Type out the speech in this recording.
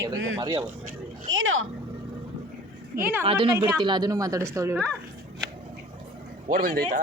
ಮರಿಯ. ಏನು ಏನು? ಅದನ್ನು ಬಿಡ್ತಿಲ್ಲ, ಅದನ್ನು ಮಾತಾಡಿಸ್ತಾಳೆ. ಓಡ್ ಬಂದೈತಾ?